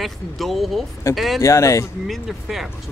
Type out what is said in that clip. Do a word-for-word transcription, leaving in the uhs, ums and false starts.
Echt een doolhof. En Een- ja, nee. dat het minder ver was.